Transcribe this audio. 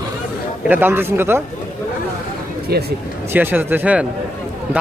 এটা দাম চাইছেন কত? 86। 86,000 চাইছেন।